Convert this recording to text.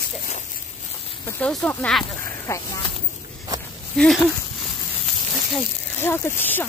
But those don't matter right now. Okay, I got the.